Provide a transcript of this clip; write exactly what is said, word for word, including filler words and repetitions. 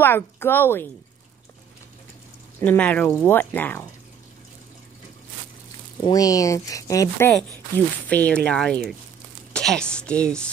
Are going. No matter what now. Well, I bet you failed all your tests.